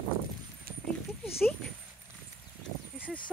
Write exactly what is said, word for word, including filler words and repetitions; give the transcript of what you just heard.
Are you, are you ziek? This is.